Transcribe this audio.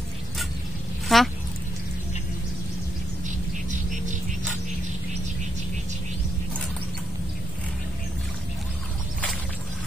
Hả?